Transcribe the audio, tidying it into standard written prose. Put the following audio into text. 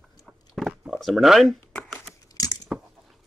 Box number 9.